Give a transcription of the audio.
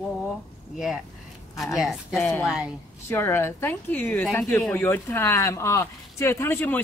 War. Yeah. I Yeah, that's understand. Why. Sure. Thank you. Thank you for your time. 啊，这汤学。